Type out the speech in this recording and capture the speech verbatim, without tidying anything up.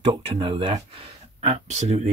Doctor No there. Absolutely.